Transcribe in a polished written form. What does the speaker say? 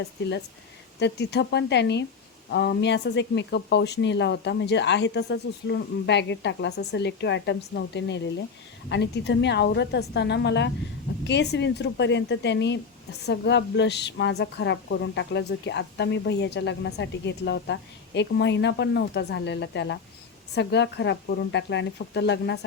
असतीलच. तर तिथं पण त्यांनी मी असंच एक मेकअप पाऊच नेला होता, म्हणजे आहे तसंच उचलून बॅगेत टाकला, असं सिलेक्टिव्ह आयटम्स नव्हते नेलेले. आणि तिथं मी आवरत असताना मला केस विंचरूपर्यंत त्यांनी सगळा ब्लश माझा खराब करून टाकला, जो की आत्ता मी भैयाच्या लग्नासाठी घेतला होता. एक महिना पण नव्हता झालेला त्याला, सगळा खराब करून टाकला आणि फक्त लग्नासाठी.